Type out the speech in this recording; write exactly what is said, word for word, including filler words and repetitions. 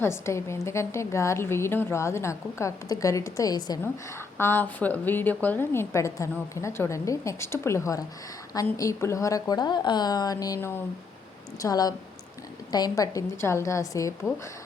First time, ఎందుకంటే గారెలు వేయడం రాదు నాకు, కాకపోతే గరిటెతో వేసాను. ఆ వీడియో కూడా నేను పెడతాను, ఓకేనా? చూడండి. Next pulihora. అండ్ ఈ పులిహోర కూడా నేను చాలా టైం పట్టింది, చాలా సేపు.